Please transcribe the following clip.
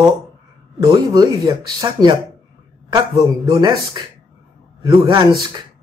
Đối với việc sáp nhập các vùng Donetsk, Lugansk.